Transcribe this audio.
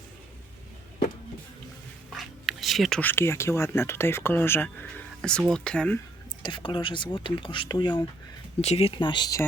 Świeczuszki jakie ładne, tutaj w kolorze złotym. Te w kolorze złotym kosztują 19.